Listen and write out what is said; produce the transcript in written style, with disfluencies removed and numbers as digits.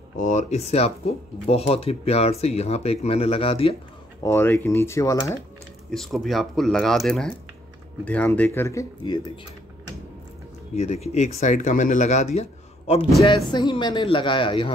और इससे आपको बहुत ही प्यार से यहाँ पे एक मैंने लगा दिया और एक नीचे वाला है, इसको भी आपको लगा देना है ध्यान दे करके। ये देखिए, एक साइड का मैंने लगा दिया। और जैसे ही मैंने लगाया यहाँ।